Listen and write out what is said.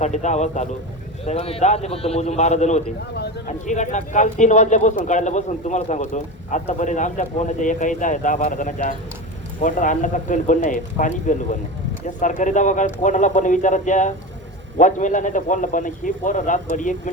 10:30 वाजता आलो. साहेब, आम्ही 10 ते फक्त मोजून 12 जण होते. आणि ही घटना काल 3 वाजल्यापासून कळल्यापासून तुम्हाला सांगतो, आतापर्यंत आमच्या कोणाच्या एका 10-12 जणांच्या पोटात अन्नाचा कण पण नाही, पाणी पिलं पण नाही. त्या सरकारी दवाखान्यात कोणाला पण विचारा, त्या वॉचमॅनला नाही तर कोणाला पण, ही पोरं रातभर एक मिनिट.